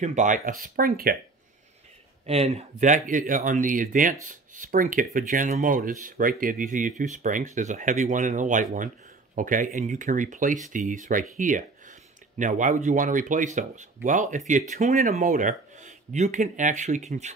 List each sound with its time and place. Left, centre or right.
0.0 s speech: right
2.2 s speech: right